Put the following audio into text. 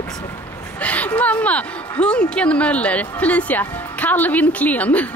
Mamma, Hunkemöller. Felicia, Calvin Klein.